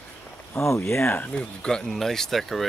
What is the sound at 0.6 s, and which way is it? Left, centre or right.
Speech, left.